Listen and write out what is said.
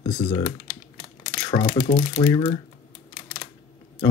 This is a tropical flavor. Oh,